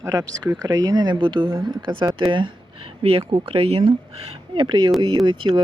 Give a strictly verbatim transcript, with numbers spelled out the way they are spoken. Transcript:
Арабської країни, не буду казати, в яку країну. Я прилетіла.